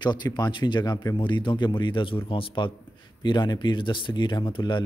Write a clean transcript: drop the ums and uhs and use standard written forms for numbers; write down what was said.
चौथी पांचवी जगह पे मुरीदों के मुरीद हज़ूर गौस पाक पीरान पीर दस्तगीर रहमतुल्लाह।